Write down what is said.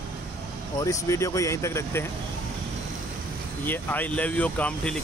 और इस वीडियो को यहीं तक रखते हैं। ये I love you Kamthi.